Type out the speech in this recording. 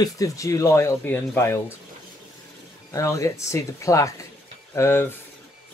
5th of July it'll be unveiled, and I'll get to see the plaque of.